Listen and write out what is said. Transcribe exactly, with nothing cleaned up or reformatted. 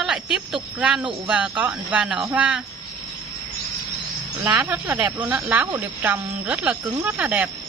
Nó lại tiếp tục ra nụ và có và nở hoa. Lá rất là đẹp luôn á, lá hồ điệp tròng rất là cứng, rất là đẹp.